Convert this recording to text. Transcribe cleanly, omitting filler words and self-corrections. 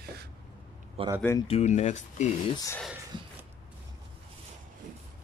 What I then do next is